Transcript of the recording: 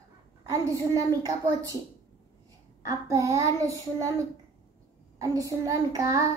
அந்த சுனாமிக்கா போச்சு. அப்ப அந்த சுனாமிக்கா.